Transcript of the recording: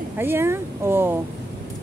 係啊，哦。